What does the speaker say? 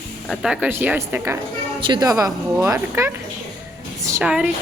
А також є ось така чудова горка з шариками.